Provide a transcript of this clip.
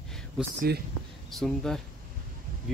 उससे सुंदर।